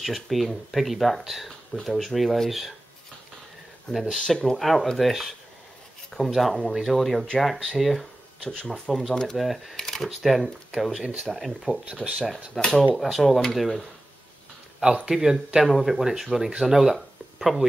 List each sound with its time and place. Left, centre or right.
0.0 s speech: centre
4.1 s speech: centre
9.4 s speech: centre
9.8 s a sound: centre
10.0 s speech: centre
12.5 s speech: centre
13.0 s speech: centre
15.0 s speech: centre